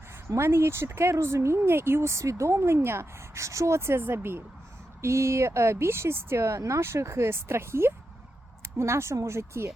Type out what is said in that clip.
У мене є чітке розуміння і усвідомлення, що це за біль. І більшість наших страхів в нашому житті.